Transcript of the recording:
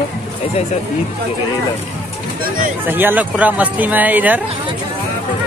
ऐसा ऐसा सहिया लोग पूरा मस्ती में है इधर।